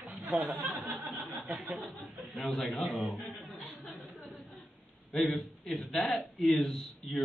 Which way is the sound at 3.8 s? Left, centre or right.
Centre.